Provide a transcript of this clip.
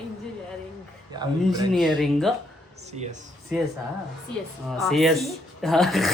Engineering. CS. CS. CS. CS.